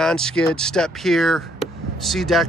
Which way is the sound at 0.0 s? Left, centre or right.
Centre.